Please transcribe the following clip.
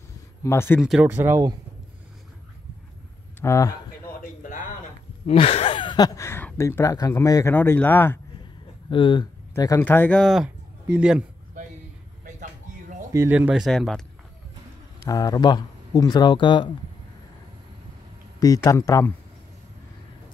ម៉ាស៊ីនច្រូតស្រូវ ដេញប្រាក់ខាងខ្មែរខាងនោះដេញឡា តែខាងថៃក៏ 2 លាន 2 លាន 3 សែនបាត របស់អ៊ុំស្រូវក៏ 2 តាន់ 5។